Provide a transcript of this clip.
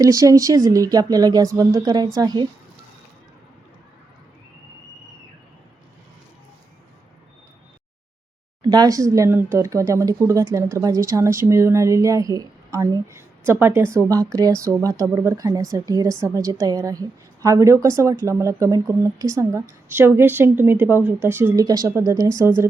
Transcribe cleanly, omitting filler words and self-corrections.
शेंग शिजली की आपल्याला गॅस बंद करायचा आहे. डाळ शिजल्यानंतर किंवा त्यामध्ये कूट घातल्यानंतर भाजी छान अशी मिळून आलेली आहे आणि चपाती असो, भाकरी असो, भाताबरोबर खाण्यासाठी ही रस्सा भाजी तयार आहे. हा व्हिडिओ कसा वाटला मला कमेंट करून नक्की सांगा. शेवगे शेंग तुम्ही इथे पाहू शकता शिजली कशा पद्धतीने सहजरित्या.